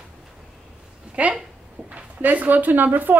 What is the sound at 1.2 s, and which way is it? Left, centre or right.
Speech, right.